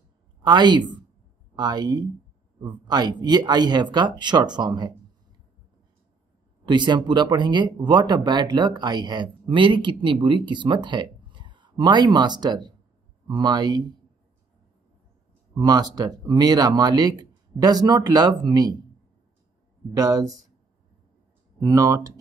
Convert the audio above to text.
I've, ये I have का short form है, तो इसे हम पूरा पढ़ेंगे। What a bad luck I have, मेरी कितनी बुरी किस्मत है। My master, my master मेरा मालिक, does not love me, does not।